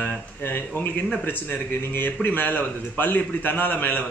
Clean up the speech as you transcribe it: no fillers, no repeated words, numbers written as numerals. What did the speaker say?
உங்களுக்கு என்ன பிரச்சனை இருக்குது? நீங்கள் எப்படி மேலே வந்தது? பல் எப்படி தன்னால் மேலே?